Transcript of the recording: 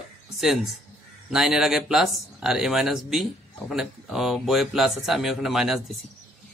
Change, নাইনের আগে plus আর এ minus B, ওখানে বইয়ে প্লাস আছে, আমি ওখানে মাইনাস দিছি।